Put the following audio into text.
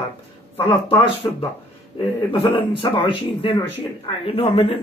13 فضة، مثلا 27 22، نوع من.